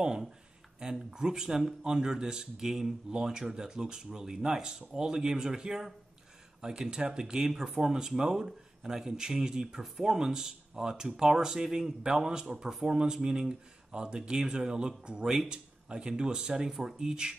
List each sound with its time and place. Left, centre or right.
0.8 s speech: centre